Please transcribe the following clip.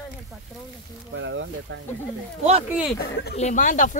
¿Para dónde están? Aquí le manda.